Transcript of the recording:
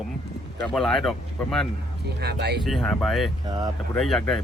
แต่บ่หลายดอกประมาณ 4-5 ใบ 4-5 ใบ ครับ แต่ผู้ใดอยากได้